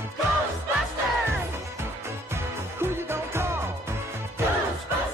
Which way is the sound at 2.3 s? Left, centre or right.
Right.